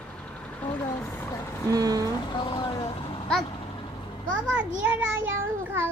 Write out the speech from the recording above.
Orası. Doğru. Bak baba, diğer ayağın.